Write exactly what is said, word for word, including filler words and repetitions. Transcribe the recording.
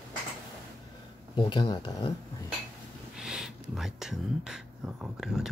목양하다. 뭐 하여튼 어, 그래가지고.